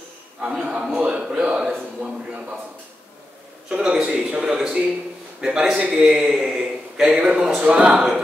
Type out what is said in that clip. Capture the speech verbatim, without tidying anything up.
Al menos a modo de prueba, es un buen primer paso. Yo creo que sí, yo creo que sí. Me parece que, que hay que ver cómo se va dando esto.